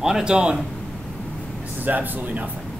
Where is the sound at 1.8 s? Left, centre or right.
Right.